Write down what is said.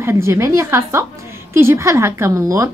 واحد الجمالية خاصة، كيجي بحال هكا من اللور.